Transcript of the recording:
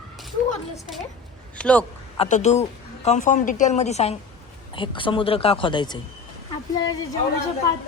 तू बोललोस का हे? श्लोक, आता तू कन्फर्म डिटेलमध्ये सांग, हे समुद्र का खोदायचंय? आपल्याला जे जेवणाचे पात.